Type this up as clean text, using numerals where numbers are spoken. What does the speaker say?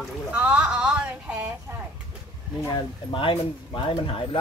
อ๋ออ๋อเป็นแพ้ใช่ นี่ไงไม้มันหายไปแล้ว